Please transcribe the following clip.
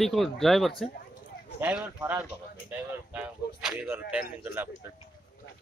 गाडीको ड्राइभर चाहिँ? ड्राइभर फरार भएको छ। ड्राइभर कहाँ गएको, बिहानदेखिको लापत्ता।